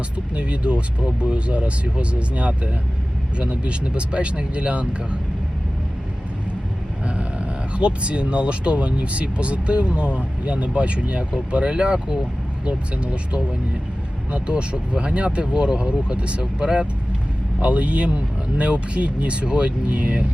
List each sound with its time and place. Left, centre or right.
0.3 s speech: right
7.2 s speech: right
17.6 s speech: right